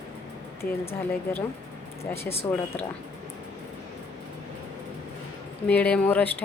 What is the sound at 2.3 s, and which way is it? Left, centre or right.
Speech, left.